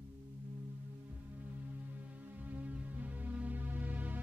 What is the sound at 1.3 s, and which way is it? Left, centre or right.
Music, right.